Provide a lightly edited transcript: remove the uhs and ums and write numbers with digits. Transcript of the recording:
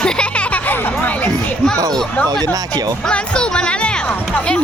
เป่าเป่าจนหน้าเขียว เหมือนสูบมันนั้นเลยอะ